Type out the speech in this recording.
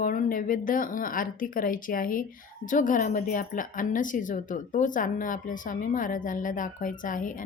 नैवेद्य आरती करायची आहे. जो घरामध्ये आपलं अन्न शिजवतो तोच अन्न आपल्या स्वामी महाराजांना दाखवायचा आहे.